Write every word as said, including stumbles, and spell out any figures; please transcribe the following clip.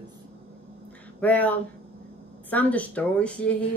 Well, some of the stories you hear.